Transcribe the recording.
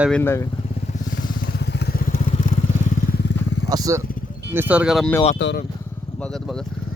नवीन नवीन असं निसर्गरम्य वातावरण बघत बघत.